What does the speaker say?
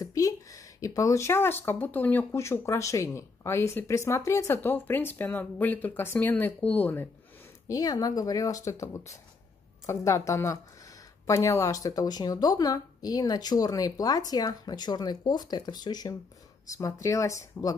Цепи, и получалось, как будто у нее куча украшений. А если присмотреться, то, в принципе, она были только сменные кулоны. И она говорила, что это вот когда-то она поняла, что это очень удобно. И на черные платья, на черные кофты это все очень смотрелось.